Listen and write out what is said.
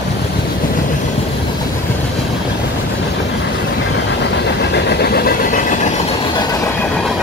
(no speech)